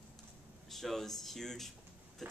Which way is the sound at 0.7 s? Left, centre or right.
Centre.